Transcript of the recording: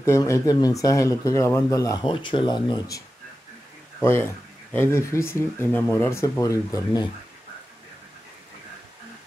Este mensaje lo estoy grabando a las 8 de la noche. Oye, es difícil enamorarse por internet.